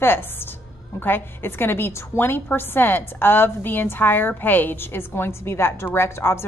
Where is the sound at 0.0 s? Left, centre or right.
Left.